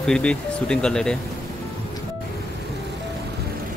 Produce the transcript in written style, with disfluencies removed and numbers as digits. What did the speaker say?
फिर भी शूटिंग कर ले रहे हैं।